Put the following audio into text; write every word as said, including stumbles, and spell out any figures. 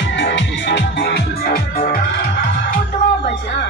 Kotwa Bazar.